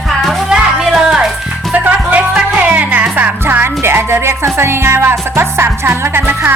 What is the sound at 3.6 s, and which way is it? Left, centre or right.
Music, right.